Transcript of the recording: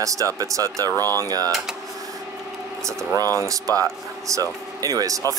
Messed up. It's at the wrong spot. So anyways, I'll